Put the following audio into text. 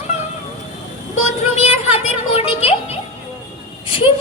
বদরু মিয়ার হাতের কর্ণিকে সে।